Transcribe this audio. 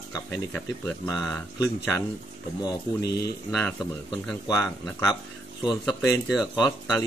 กับแฮนดิแคปที่เปิดมาครึ่งชั้น ผมมองคู่นี้น่าเสมอค่อนข้างกว้างนะครับ ส่วนสเปนเจอคอสตา